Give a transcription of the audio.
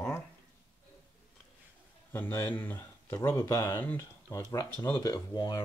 And then the rubber band, I've wrapped another bit of wire.